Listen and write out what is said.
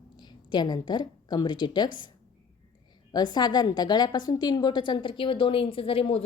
त्यानंतर कमरेची टक्स साधारणतः गळ्यापासून 3 बोटाचं अंतर किंवा 2 इंच जरी मोजून.